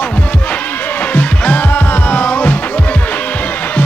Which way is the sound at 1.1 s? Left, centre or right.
Left.